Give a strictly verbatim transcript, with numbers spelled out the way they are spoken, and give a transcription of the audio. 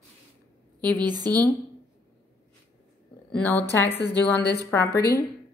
If you see, no taxes due on this property.